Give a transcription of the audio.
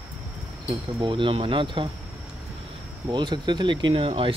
क्योंकि बोलना मना था, बोल सकते थे लेकिन।